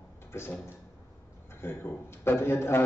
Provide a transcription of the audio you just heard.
to present. Okay, cool. But